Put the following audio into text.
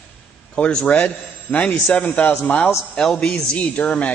Color's red, 97,000 miles, LBZ Duramax.